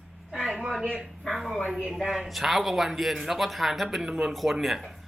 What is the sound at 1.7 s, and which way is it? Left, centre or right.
Speech, centre.